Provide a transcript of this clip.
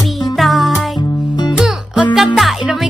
びたい。うん、わかった。色め。